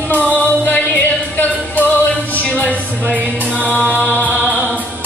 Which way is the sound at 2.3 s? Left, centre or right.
Left.